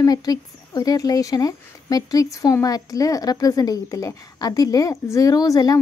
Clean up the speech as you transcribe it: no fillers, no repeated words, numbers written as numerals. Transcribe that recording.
Matrix, ഒരു റിലേഷനെ matrix ഫോമാറ്റിൽ represent ചെയ്യത്തില്ലേ, അതിൽ zeros എല്ലാം.